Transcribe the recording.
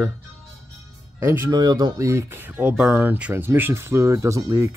Engine oil don't leak, all burned. Transmission fluid doesn't leak.